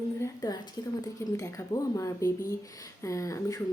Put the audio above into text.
বন্ধুরা, তো আজকে তোমাদেরকে আমি দেখাবো আমার বেবি, আমি।